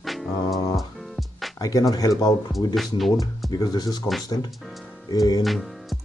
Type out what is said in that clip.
I cannot help out with this node because this is constant. In